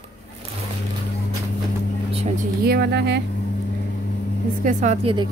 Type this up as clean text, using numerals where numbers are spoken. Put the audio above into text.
अच्छा जी, ये वाला है, इसके साथ ये देखें।